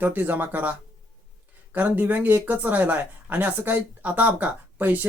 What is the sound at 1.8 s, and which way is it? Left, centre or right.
Speech, right.